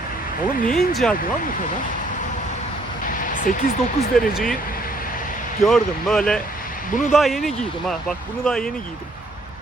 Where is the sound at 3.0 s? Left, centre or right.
Left.